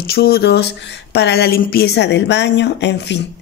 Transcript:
Mechudos, para la limpieza del baño, en fin.